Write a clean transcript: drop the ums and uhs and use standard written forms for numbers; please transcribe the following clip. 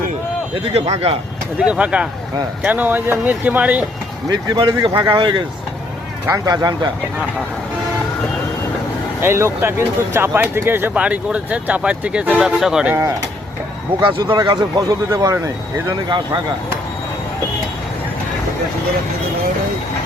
এদিকে ফাঁকা। এদিকে ফাঁকা। হ্যাঁ। কেন ওই যে মির্কি মারি? মির্কি বাড়ির দিকে ফাঁকা হয়ে গেছে, ঝান্টা ঝান্টা। এই লোকটা কিন্তু চাপাই থেকে এসে বাড়ি করেছে, চাপাই থেকে এসে ব্যবসা করে। হ্যাঁ, বোকা সুতারা গাছের ফসল দিতে পারেনি, এই জন্য গাছ ফাঁকা।